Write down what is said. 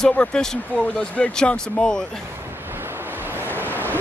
What we're fishing for with those big chunks of mullet.